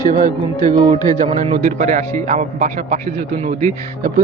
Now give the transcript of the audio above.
সেভাবে ঘুম থেকে উঠে যেমন আমি নদীর পাড়ে আসি, আমার বাসার পাশে যেহেতু নদী।